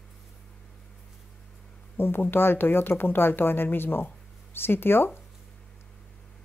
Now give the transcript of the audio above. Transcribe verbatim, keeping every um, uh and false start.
Un punto alto y otro punto alto en el mismo sitio.